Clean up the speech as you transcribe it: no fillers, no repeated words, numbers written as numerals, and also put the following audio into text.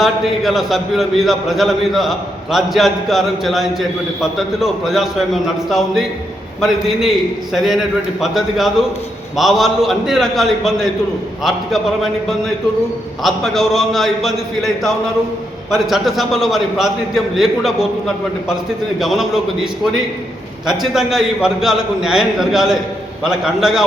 Majority గల సభ్యుల మీద, ప్రజల మీద రాజ్యాధికారం చెలాయించేటువంటి పద్ధతిలో ప్రజాస్వామ్యం నడుస్తూ ఉంది. మరి దీన్ని సరైనటువంటి పద్ధతి కాదు. మా వాళ్ళు అన్ని రకాల ఇబ్బంది అవుతున్నారు, ఆర్థికపరమైన ఇబ్బంది అవుతున్నారు, ఆత్మగౌరవంగా ఇబ్బంది ఫీల్ అవుతూ ఉన్నారు. మరి చట్టసభలో వారి ప్రాతినిధ్యం లేకుండా పోతున్నటువంటి పరిస్థితిని గమనంలోకి తీసుకొని ఖచ్చితంగా ఈ వర్గాలకు న్యాయం జరగాలి, వాళ్ళకి అండగా.